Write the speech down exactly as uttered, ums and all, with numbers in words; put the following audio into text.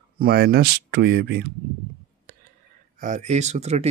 minus two A B আর এই সূত্রটি।